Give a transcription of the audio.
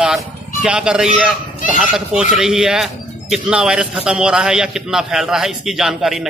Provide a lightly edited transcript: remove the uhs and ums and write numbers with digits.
क्या कर रही है, कहाँ तक पहुंच रही है, कितना वायरस खत्म हो रहा है या कितना फैल रहा है, इसकी जानकारी नहीं।